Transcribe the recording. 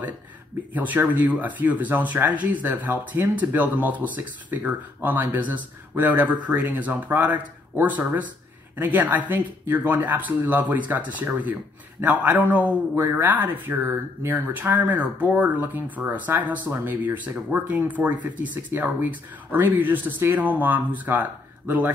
it. He'll share with you a few of his own strategies that have helped him to build a multiple six-figure online business without ever creating his own product or service. And again, I think you're going to absolutely love what he's got to share with you. Now, I don't know where you're at, if you're nearing retirement or bored or looking for a side hustle, or maybe you're sick of working 40, 50, 60-hour weeks, or maybe you're just a stay-at-home mom who's got little